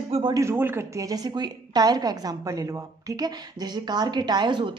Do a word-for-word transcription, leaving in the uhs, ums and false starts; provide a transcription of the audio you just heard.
कोई body roll करती है, जैसे कोई टायर का एग्जांपल ले लो आप, ठीक है, जैसे कार के टायर्स होते।